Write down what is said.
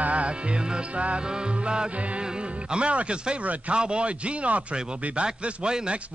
Back in the saddle again. America's favorite cowboy, Gene Autry, will be back this way next